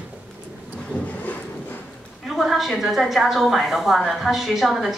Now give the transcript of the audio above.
如果他选择在加州买的话呢，他学校那个。